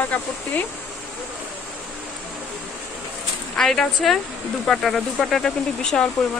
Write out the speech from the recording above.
কাপড়টি। আর এটা হচ্ছে দুপাট্টাটা, দুপাট্টাটা কিন্তু বিশাল পরিমাণ।